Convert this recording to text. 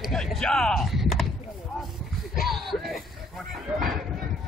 Good job.